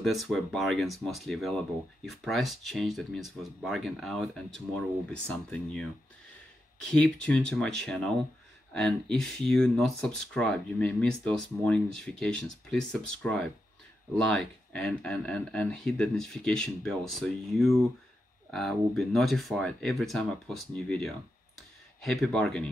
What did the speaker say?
That's where bargains mostly available. If price changed, that means it was bargained out and tomorrow will be something new. Keep tuned to my channel, and if you're not subscribed, you may miss those morning notifications. Please subscribe, like, and hit the notification bell so you will be notified every time I post new video. Happy bargaining.